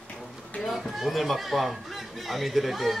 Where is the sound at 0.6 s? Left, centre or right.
Centre.